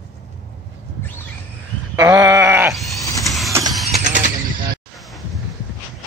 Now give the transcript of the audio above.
Ah!